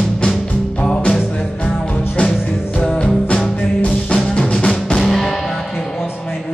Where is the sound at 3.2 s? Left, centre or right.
Left.